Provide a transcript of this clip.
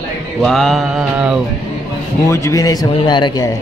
वाह, कुछ भी नहीं समझ में आ रहा क्या है.